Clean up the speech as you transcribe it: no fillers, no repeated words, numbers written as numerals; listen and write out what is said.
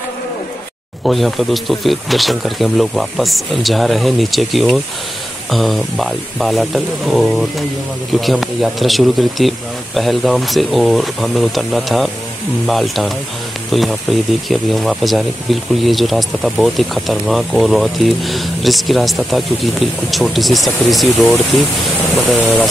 और यहाँ पर दोस्तों फिर दर्शन करके हम लोग वापस जा रहे हैं नीचे की ओर बालाटल। और क्योंकि हमने यात्रा शुरू करी थी पहलगाम से और हमें उतरना था बालटाल। तो यहाँ पर ये देखिए अभी हम वापस जा रहे हैं। बिल्कुल ये जो रास्ता था बहुत ही ख़तरनाक और बहुत ही रिस्की रास्ता था, क्योंकि बिल्कुल छोटी सी सकरी सी रोड थी, बट।